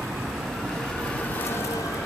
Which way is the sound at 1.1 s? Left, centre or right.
Left.